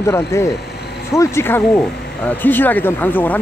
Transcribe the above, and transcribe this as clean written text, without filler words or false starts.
들한테 솔직하고 진실하게 좀 방송을 합니다.